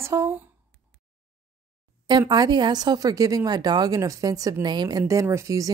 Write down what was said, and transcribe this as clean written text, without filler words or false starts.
Asshole? Am I the asshole for giving my dog an offensive name and then refusing